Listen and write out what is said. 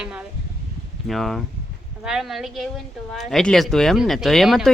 આવે. હા. વાળમાં લગી હોય ને તો વાળ એટલે જ તું એમ ને તો એમાં તો.